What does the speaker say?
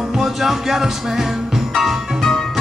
Much I've got to spend.